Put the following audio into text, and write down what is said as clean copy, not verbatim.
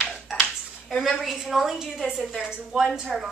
of x. And remember, you can only do this if there's one term.